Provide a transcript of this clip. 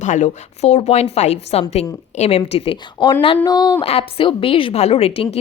ভালো, 4.5 সামথিং এমএমটিতে। অন্যান্য অ্যাপসেও বেশ ভালো রেটিং।